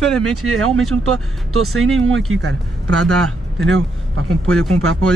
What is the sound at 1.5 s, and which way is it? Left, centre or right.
Speech, right.